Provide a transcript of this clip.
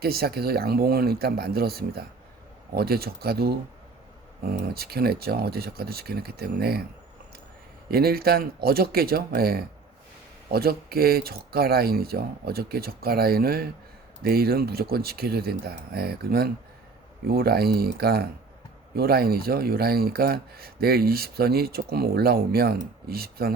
시작해서 양봉을 일단 만들었습니다. 어제 저가도 지켜냈죠. 어제 저가도 지켜냈기 때문에 얘는 일단 어저께죠. 예. 어저께 저가 라인이죠. 어저께 저가 라인을 내일은 무조건 지켜줘야 된다. 예. 그러면 요 라인이니까 요 라인이죠. 요 라인이니까 내일 20선이 조금 올라오면 20선.